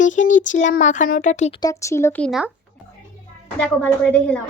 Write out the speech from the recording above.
দেখে নিচ্ছিলাম মাখানোটা ঠিকঠাক ছিল কি না। দেখো, ভালো করে দেখে নাও।